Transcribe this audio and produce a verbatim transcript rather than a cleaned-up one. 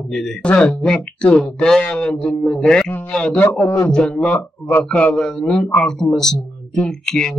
Dedi. Özel yaptığı değerlendirmede dünyada omurcan vakalarının artmasının Türkiye'nin